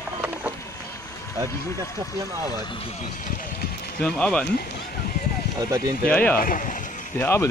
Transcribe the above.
Ja, die sind ganz kräftig am Arbeiten, du siehst. Sind am Arbeiten? Also bei den Ja. Der arbeitet.